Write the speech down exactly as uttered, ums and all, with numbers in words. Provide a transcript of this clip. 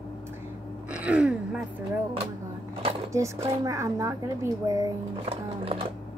My throat, oh my god. Disclaimer, I'm not gonna be wearing um,